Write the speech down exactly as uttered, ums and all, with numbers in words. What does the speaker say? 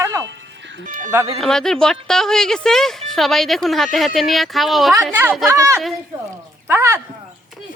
আমাদের বর্তা হয়ে গেছে, সবাই দেখুন হাতে হাতে নিয়ে খাওয়া শেষ হয়ে যাইতেছে।